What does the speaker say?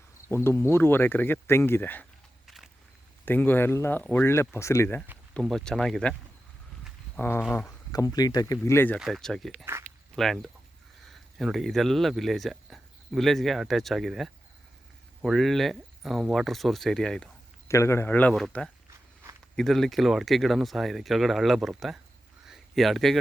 ಒಂದು 3.5 ಎಕರೆಗೆ ತೆಂಗಿದೆ. ತೆಂಗು ಎಲ್ಲ ಒಳ್ಳೆ ಫಸಲಿದೆ, ತುಂಬ ಚೆನ್ನಾಗಿದೆ. ಕಂಪ್ಲೀಟಾಗಿ ವಿಲೇಜ್ ಅಟ್ಯಾಚ್ ಆಗಿ ಲ್ಯಾಂಡ್ ನೋಡಿ. ಇದೆಲ್ಲ ವಿಲೇಜೇ, ವಿಲೇಜ್ಗೆ ಅಟ್ಯಾಚ್ ಆಗಿದೆ. ಒಳ್ಳೆ water source area ಇದು. ಕೆಳಗಡೆ ಹಳ್ಳ ಬರುತ್ತೆ. ಇದರಲ್ಲಿ ಕೆಲವು ಅಡಿಕೆ ಗಿಡನೂ ಸಹ ಇದೆ. ಕೆಳಗಡೆ ಹಳ್ಳ ಬರುತ್ತೆ. ಈ ಅಡಿಕೆ ಗಿಡ.